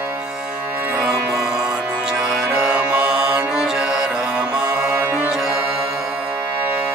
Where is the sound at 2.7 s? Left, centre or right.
Centre.